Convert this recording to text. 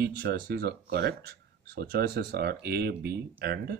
Choice is correct. So choices are A, B and